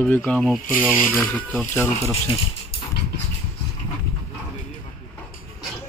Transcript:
भी काम ऊपर का वो देख सकते हो आप चारों तरफ से।